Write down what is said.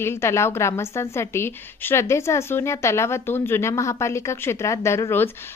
तलाव ग्रामस्थांसाठी श्रद्धेचा असून या तलावातून जुन्या महापालिका क्षेत्रात दररोज.